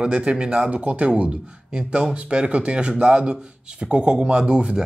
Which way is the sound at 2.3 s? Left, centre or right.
Right.